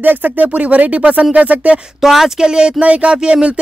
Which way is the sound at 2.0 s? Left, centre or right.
Centre.